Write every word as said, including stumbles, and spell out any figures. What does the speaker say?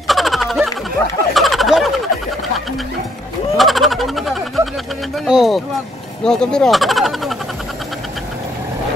Oh, duha kamera.